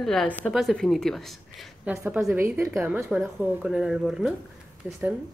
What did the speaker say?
Las tapas definitivas. Las tapas de Vader, que además van a juego con el albornoz, están